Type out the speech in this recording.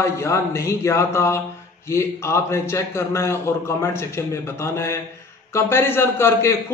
या नहीं गया था, ये आपने चेक करना है और कमेंट सेक्शन में बताना है। कंपैरिजन करके।